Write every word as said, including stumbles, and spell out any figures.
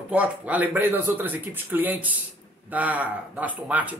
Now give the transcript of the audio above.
Protótipo. Ah, lembrei das outras equipes clientes da, da Aston Martin.